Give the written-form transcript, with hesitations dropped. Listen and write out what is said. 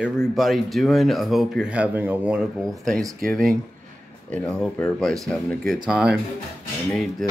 Everybody doing? I hope you're having a wonderful Thanksgiving, and I hope everybody's having a good time. I made